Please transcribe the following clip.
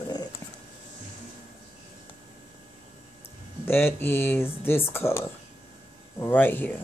That is this color right here.